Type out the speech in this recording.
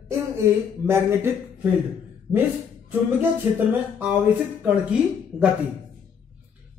In a magnetic field means चुंबकीय क्षेत्र में आवेशित कण की गति।